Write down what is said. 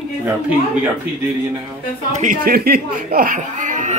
We got P Diddy in the house. P. Diddy.